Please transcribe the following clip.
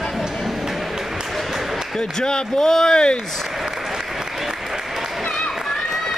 Good job, boys.